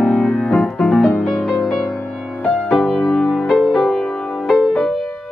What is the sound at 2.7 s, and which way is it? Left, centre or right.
Music, centre.